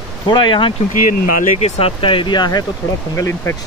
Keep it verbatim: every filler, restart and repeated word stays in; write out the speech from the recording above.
थोड़ा यहाँ क्योंकि ये नाले के साथ का एरिया है तो थोड़ा फंगल इन्फेक्शन।